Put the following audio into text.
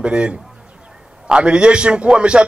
Mbele yenu. Amiri Jeshi Mkuu amesha.